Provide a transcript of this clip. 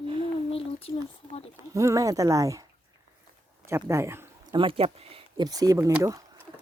ไม่รู้ที่มันฟอได้ไหม ไม่อันตราย จับได้อะเอามาจับ FC เบิ่งหน่อยดู